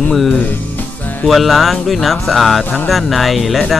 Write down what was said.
มือ ควรล้างด้วยน้ำสะอาดทั้งด้านในและด้าน